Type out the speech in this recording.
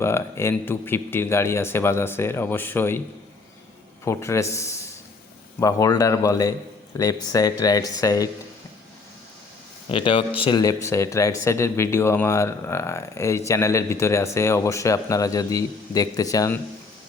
বা N250-র গাড়ি আছে বাজাজের, অবশ্যই ফুটরেস্ট বা হোল্ডার বলে, left side right side. এটা হচ্ছে left side. Right সাইডের ভিডিও আমার এই চ্যানেলের ভিতরে আছে, অবশ্যই আপনারা যদি দেখতে চান।